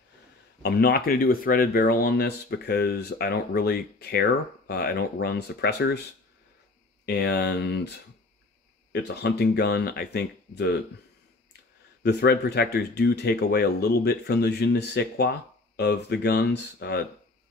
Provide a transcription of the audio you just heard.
I'm not going to do a threaded barrel on this because I don't really care. I don't run suppressors, and it's a hunting gun. I think the thread protectors do take away a little bit from the je ne sais quoi of the guns.